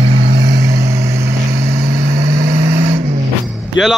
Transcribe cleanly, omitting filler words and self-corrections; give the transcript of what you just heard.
Gel.